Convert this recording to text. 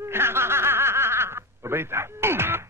Mabait ah.